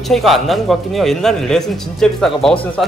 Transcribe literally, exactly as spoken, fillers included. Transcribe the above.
차이가 안 나는 것 같긴 해요. 옛날에 렛은 진짜 비싸고 마우스는 싼.